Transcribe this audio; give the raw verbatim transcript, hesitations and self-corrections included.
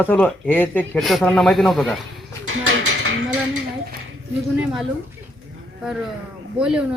फसवलं हे ते खेडकर सरांना माहिती नव्हतं का? नहीं, मला नहीं माहित, मेरे को नहीं मालूम, पर बोले.